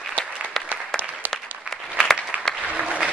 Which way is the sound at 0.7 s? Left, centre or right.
Right.